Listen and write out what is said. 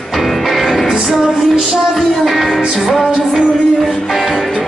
Des oublis chavire, souvent j'ai voulu.